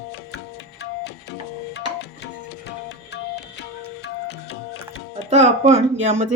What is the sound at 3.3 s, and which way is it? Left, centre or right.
Tabla, left.